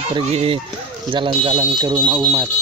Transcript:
Pergi jalan-jalan ke rumah umat.